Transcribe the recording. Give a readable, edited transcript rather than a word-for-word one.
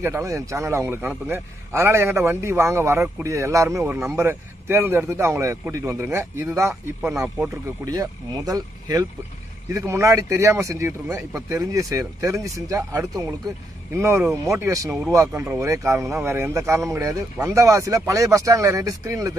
கேட்டாலும் என் சேனலை அவங்களுக்கு அனுப்புங்க. அதனால என்கிட்ட வண்டி வாங்க வரக்கூடிய எல்லாருமே ஒரு நம்பரை தேர்ந்தெடுத்துட்டு அவங்கள கூட்டிட்டு வந்துருங்க. இதுதான் இப்போ நான் போட்டிருக்கக்கூடிய முதல் ஹெல்ப். இதுக்கு முன்னாடி தெரியாம செஞ்சுக்கிட்டு இருந்தேன், இப்போ தெரிஞ்சே செய்யறேன். தெரிஞ்சு செஞ்சா அடுத்து உங்களுக்கு இன்னொரு மோட்டிவேஷனை உருவாக்குன்ற ஒரே காரணம் தான், வேற எந்த காரணமும் கிடையாது. வந்தவாசியில பழைய பஸ் ஸ்டாண்ட்ல இறங்கிட்டு ஸ்கிரீன்ல.